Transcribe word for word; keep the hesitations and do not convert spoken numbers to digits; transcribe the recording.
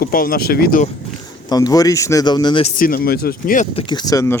Купав наше відео там дворічної давнини з цінами. Тут нет таких цен на.